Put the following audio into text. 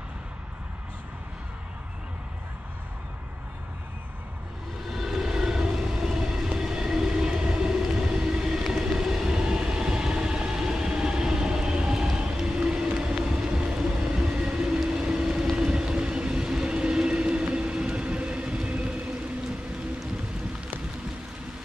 (no speech)